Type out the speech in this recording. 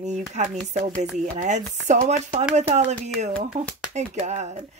You kept me so busy and I had so much fun with all of you. Oh my God.